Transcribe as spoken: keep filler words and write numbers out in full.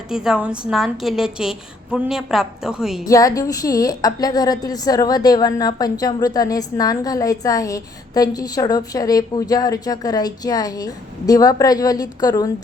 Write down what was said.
जाऊन स्नान केल्याचे पुण्य प्राप्त होईल. या दिवशी आपल्या घरातील सर्व देवांना पंचामृताने स्नान घालायचं आहे. त्यांची षडोपचारे पूजा अर्चा करायची आहे. दिवा प्रज्वलित करून.